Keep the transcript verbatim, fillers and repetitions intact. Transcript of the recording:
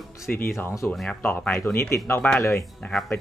ซี พี สองศูนย์ นะครับ ต่อไปตัวนี้ติดนอกบ้านเลยนะครับไป